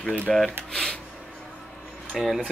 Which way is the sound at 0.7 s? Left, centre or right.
Centre.